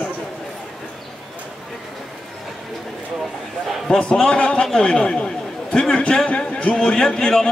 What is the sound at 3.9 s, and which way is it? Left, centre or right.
A man's voice, left.